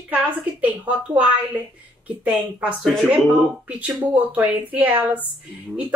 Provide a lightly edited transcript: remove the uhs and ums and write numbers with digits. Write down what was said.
Casa que tem Rottweiler, que tem pastor alemão, pitbull, eu tô entre elas. Então,